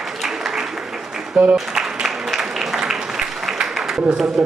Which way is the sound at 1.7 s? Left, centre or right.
Centre.